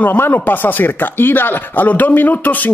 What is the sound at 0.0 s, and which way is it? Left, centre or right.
Speech, left.